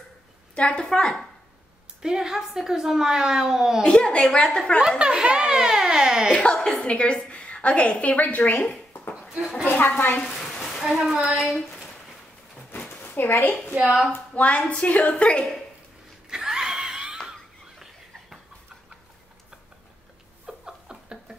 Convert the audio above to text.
They're at the front. They didn't have Snickers on my aisle. Yeah, they were at the front. What the heck? All the Snickers. Okay, favorite drink? Okay, have mine. I have mine. Okay, ready? Yeah. 1, 2, 3.